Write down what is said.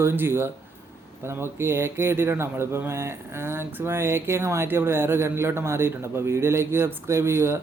Join ചെയ്യുക. അപ്പോൾ നമുക്ക് AK കിട്ടിയിട്ടുണ്ട്. നമ്മളിപ്പോൾ മാക്സിമം AK അങ്ങ് മാറ്റി നമ്മൾ വേറെ ഗണ്ണിലോട്ട് മാറിയിട്ടുണ്ട്. അപ്പോൾ video like, subscribe ചെയ്യുക.